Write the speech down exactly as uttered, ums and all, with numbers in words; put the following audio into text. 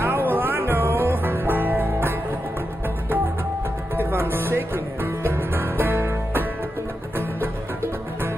How will I know if I'm shaking him?